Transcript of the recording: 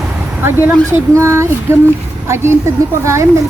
Adi lampshade nga iggem, adi inted ni kua gayam,